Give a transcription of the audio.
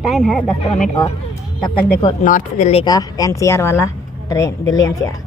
Time है 10-15 minute और, तब तक देखो नॉर्थ दिल्ली का NCR वाला ट्रेन, दिल्ली NCR।